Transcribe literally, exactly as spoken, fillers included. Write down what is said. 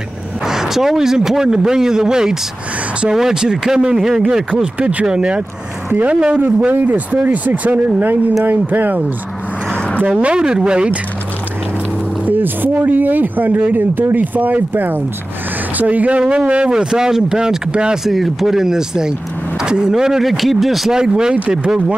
It's always important to bring you the weights, so I want you to come in here and get a close picture on that. The unloaded weight is thirty-six hundred ninety-nine pounds. The loaded weight is forty-eight hundred thirty-five pounds. So you got a little over a thousand pounds capacity to put in this thing. In order to keep this lightweight, they put one.